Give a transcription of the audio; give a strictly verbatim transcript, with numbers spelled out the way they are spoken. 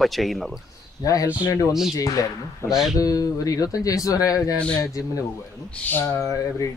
ചെയ്യുന്നത്? ഞാൻ ഹെൽത്തിന് വേണ്ടി ഒന്നും ചെയ്യില്ലായിരുന്നു. അതായത് ഒരു ഇരുപത്തഞ്ച് വയസ്സ് വരെ ഞാൻ ജിമ്മിന് പോകുമായിരുന്നു, എവറി.